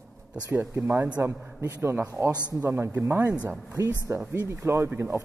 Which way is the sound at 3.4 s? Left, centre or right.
Right.